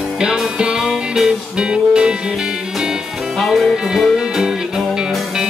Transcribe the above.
Down come Miss Rosie, how in the world do you know?